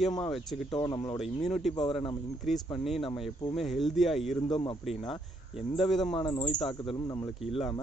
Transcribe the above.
வச்சுக்கிட்டோம், நம்மளோட இம்யூனிட்டி பவரை நம்ம இன்க்ரீஸ் பண்ணி நம்ம எப்போவுமே ஹெல்த்தியாக இருந்தோம் அப்படின்னா எந்த விதமான நோய் தாக்குதலும் நம்மளுக்கு இல்லாமல்.